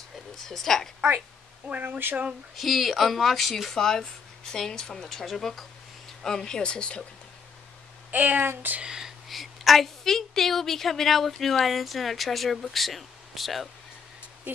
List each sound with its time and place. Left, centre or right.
0.5 s a woman's voice: centre
1.7 s speech: right
2.5 s a woman's voice: centre
3.7 s speech: centre
8.1 s speech: right
8.8 s whispering: centre
9.3 s a woman's voice: centre